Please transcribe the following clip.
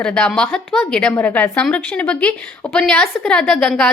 ಮಹತ್ವ, ಗಿಡಮರಗಳ ಸಂರಕ್ಷಣೆ ಬಗ್ಗೆ ಉಪನ್ಯಾಸಕರಾದ ಗಂಗಾ.